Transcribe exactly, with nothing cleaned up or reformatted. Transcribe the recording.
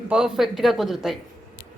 పర్ఫెక్ట్గా కుదురుతాయి.